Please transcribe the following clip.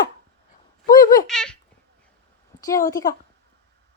뭐해, 뭐해? 쟤 어디가?